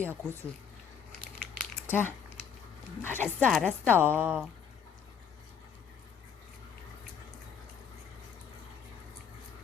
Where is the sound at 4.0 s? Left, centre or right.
Centre.